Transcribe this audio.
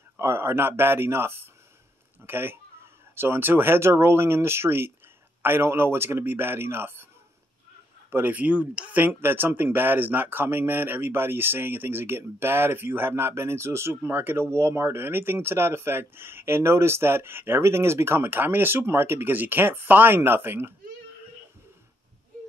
are not bad enough. Okay? So until heads are rolling in the street, I don't know what's going to be bad enough. But if you think that something bad is not coming, man, everybody is saying things are getting bad. If you have not been into a supermarket or Walmart or anything to that effect, and notice that everything has become a communist supermarket because you can't find nothing.